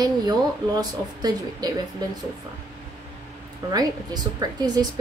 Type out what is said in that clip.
Your laws of Tajweed that we have learned so far. Alright, okay, so practice this